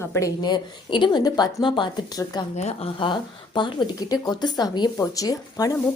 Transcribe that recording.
அப்படின்னு இது வந்து பத்மா பார்த்துட்டு இருக்காங்க. ஆஹா, பார்வதி கிட்ட கொத்து சாவியும் போச்சு, பணமும்.